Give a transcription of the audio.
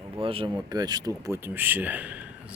Важимо 5 штук, потім ще.